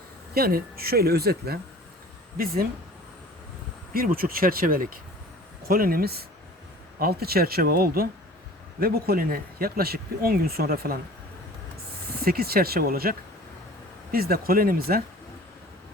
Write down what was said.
Yani şöyle özetle bizim 1,5 çerçevelik kolonimiz 6 çerçeve oldu ve bu koloni yaklaşık bir 10 gün sonra falan 8 çerçeve olacak. Biz de kolonimize